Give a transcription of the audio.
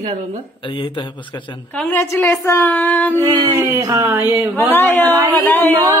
यही तो है पुष्कर चंद। कांग्रेचुलेशन। हाँ, ये बधाई हो, बधाई हो।